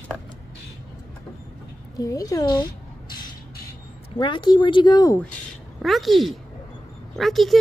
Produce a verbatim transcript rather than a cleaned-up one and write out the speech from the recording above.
Here you go. Rocky, where'd you go? Rocky! Rocky, come